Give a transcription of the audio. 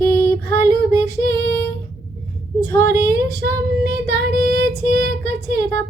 ভালোবেসে ঝড়ের সামনে দাঁড়িয়েছি একা ছেঁড়া।